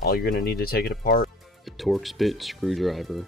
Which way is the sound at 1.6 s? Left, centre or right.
Centre.